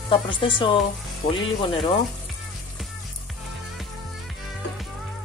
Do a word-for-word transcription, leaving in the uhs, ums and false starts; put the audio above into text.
Θα προσθέσω πολύ λίγο νερό.